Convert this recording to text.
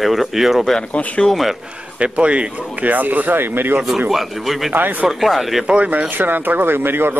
European Consumer e poi che altro c'hai? Mi ricordo più. Inforquadri, vuoi mettere? Ah, Inforquadri, e poi c'era un'altra cosa che mi ricordo.